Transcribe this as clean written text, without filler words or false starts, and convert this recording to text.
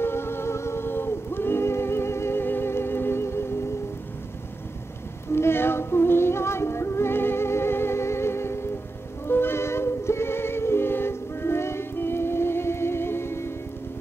Away. Help me, I pray, when day is breaking.